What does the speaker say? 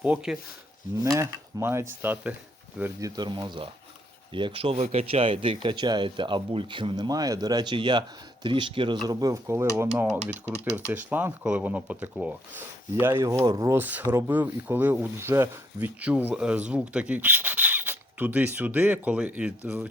Поки не мають стати тверді тормоза. І якщо ви качаєте і качаєте, а бульків немає. До речі, я трішки розробив, коли воно відкрутив цей шланг, коли воно потекло. Я його розробив, і коли вже відчув звук такий туди-сюди, коли і